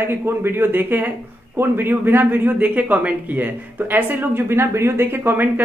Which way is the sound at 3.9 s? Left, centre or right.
Right.